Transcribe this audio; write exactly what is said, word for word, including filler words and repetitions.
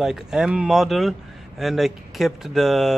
Like M model, and I kept the.